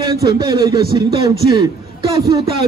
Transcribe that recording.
准备了一个行动剧，告诉大。